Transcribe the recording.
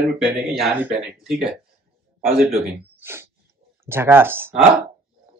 में पहनेंगे, यहाँ नहीं पहनेंगे, ठीक है? How is it looking? झकास। हाँ।